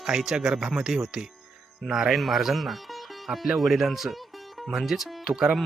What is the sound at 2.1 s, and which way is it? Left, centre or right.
Speech, centre.